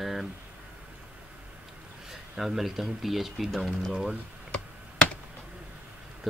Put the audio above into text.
यहाँ पे मैं लिखता हूँ PHP download.